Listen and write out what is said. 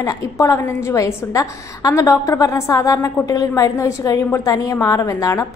ഇപ്പോൾ അവൻ 5 വയസ്സുണ്ട്. അന്ന് ഡോക്ടർ പറഞ്ഞ സാധാരണ കുട്ടികളിൽ മരുന്നൊഴിച്ച് കഴിയുമ്പോൾ തനിയെ മാറുമെന്നാണ്.